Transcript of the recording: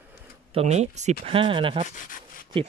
ตรงนี้ 15 นะครับ